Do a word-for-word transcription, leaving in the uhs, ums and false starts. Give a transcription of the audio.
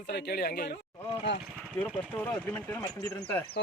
ಕೇಳಿ ಹಂಗೆ. ಇವರು ಫಸ್ಟ್ ಅವರು ಅಗ್ರಿಮೆಂಟ್ ಏನೋ ಮಾಡ್ಕೊಂಡಿದ್ರಂತೆ.